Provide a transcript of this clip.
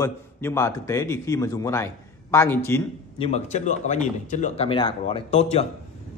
Nhưng mà thực tế thì khi mà dùng con này 3.900, nhưng mà chất lượng các bác nhìn này, chất lượng camera của nó này tốt chưa?